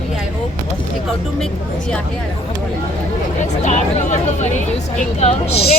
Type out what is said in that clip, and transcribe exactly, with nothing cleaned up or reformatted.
I hope एक कौटुंबिक movie आहे. I hope star प्रवाहावर एक.